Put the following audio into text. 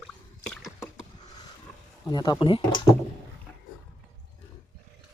आणि आता आपण हे.